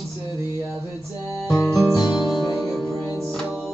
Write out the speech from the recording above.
To the evidence, fingerprints.